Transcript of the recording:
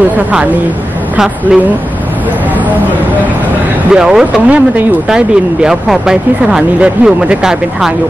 สถานีทัสลิง เดี๋ยวตรงเนี้ยมันจะอยู่ใต้ดิน เดี๋ยวพอไปที่สถานีเรดฮิลมันจะกลายเป็นทางยก